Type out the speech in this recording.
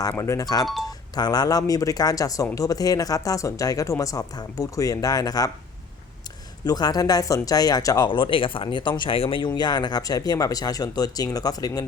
ามกันด้วยนะครับ ทางร้านเรามีบริการจัดส่งทั่วประเทศนะครับ ถ้าสนใจก็โทรมาสอบถามพูดคุยกันได้นะครับ ลูกค้าท่านใดสนใจอยากจะออกรถเอกสารที่ต้องใช้ก็ไม่ยุ่งยากนะครับ ใช้เพียงบัตรประชาชนตัวจริงแล้วก็สลิปเงิน